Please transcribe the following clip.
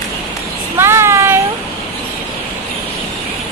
Smile!